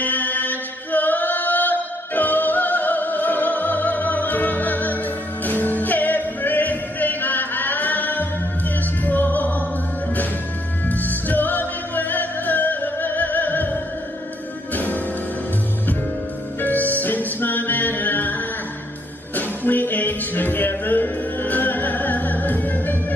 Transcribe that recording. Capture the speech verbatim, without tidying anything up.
Can't go on. Everything I have is gone. Stormy weather. Since my man and I, we ain't together.